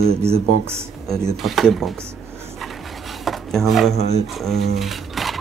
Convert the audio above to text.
Diese Box, diese Papierbox. Hier haben wir halt.